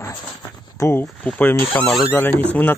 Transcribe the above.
Pół pojemnika ma lodu, ale nic mu na